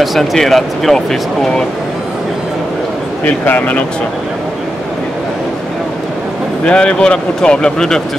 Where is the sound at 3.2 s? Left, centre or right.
Left.